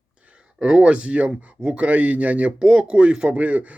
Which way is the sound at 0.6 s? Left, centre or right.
Centre.